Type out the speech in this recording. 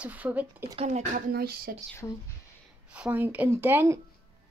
So for it, it's kind of like have a nice satisfying, and then.